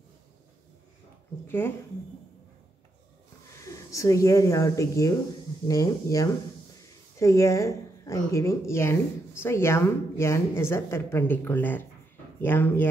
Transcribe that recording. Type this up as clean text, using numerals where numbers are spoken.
Okay. So here you have to give name M. So here I am giving N. So M N is a perpendicular. M.